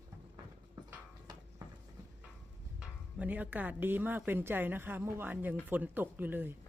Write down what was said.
วันนี้อากาศดีมากเป็นใจนะคะ เมื่อวานยังฝนตกอยู่เลย